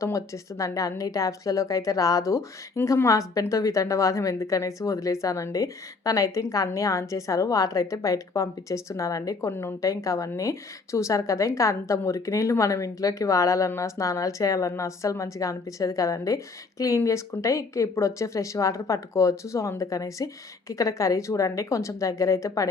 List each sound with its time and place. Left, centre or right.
0.0 s a woman's voice: left
9.5 s speech: left
9.8 s a woman's voice: left